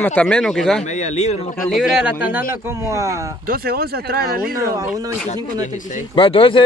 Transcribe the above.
Hasta menos quizás. Media libra, no La libra la están dando como a 12 onzas trae la libra. A 1.25, 1.75. Va, entonces.